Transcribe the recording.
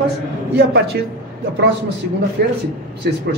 E a partir da próxima segunda-feira, se esse projeto